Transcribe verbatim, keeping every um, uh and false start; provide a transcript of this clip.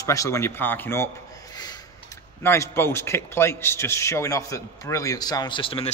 Especially when you're parking up. Nice Bose kick plates, just showing off that brilliant sound system in this.